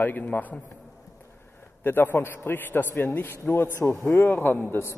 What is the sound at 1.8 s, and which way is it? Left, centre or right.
A man's voice, left.